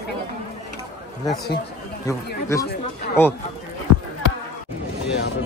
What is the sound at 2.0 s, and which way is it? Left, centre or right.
Speech, centre.